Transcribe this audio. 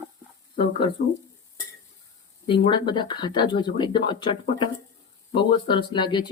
સર્વ કરશું. શિંગોડા બધા ખાતા જ હોય છે, પણ એકદમ ચટપટા બહુ જ સરસ લાગે છે.